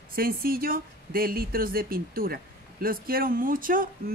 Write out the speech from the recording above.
Sencillo de litros de pintura. Los quiero mucho.